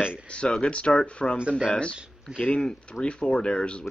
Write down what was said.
So good start from Some Fest. damage. Getting 3 forward airs,